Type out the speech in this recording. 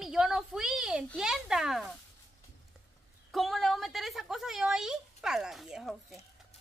Yo no fui, entienda. ¿Cómo le voy a meter esa cosa yo ahí? Pa' la vieja usted.